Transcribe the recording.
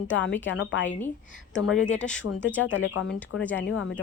কিন্তু আমি কেন পাইনি? তোমরা যদি এটা শুনতে চাও তাহলে কমেন্ট করে জানিও, আমি।